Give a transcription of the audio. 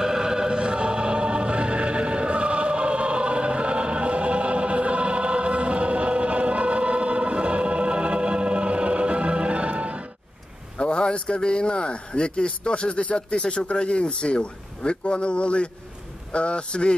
Афганська війна, в якій 160 тисяч українців виконували свій